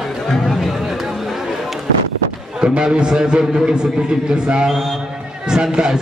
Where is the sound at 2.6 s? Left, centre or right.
Right.